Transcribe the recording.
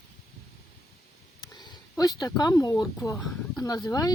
Ось така морква. Називається.